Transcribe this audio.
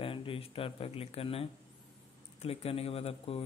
And restart पर click करना है। क्लिक करने के बाद आपको